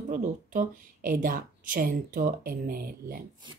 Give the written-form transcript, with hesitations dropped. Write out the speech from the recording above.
Prodotto è da 100 ml.